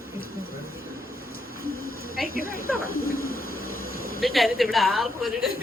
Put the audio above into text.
ഇവിടെ ആർക്കും ഒരു.